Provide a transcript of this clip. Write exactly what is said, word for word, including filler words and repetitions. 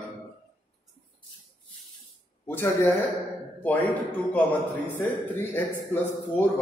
पूछा गया है point two comma three से three x plus four.